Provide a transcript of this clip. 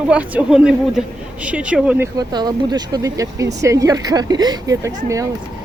Цього не буде. Ще чого не хватало. Будеш ходити як пенсіонерка. Я так сміялась.